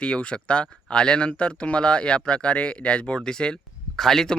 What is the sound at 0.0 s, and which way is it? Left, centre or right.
Speech, left.